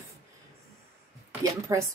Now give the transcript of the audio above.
The Empress.